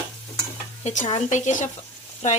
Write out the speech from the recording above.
हे छानपैकी अशा फ्राय.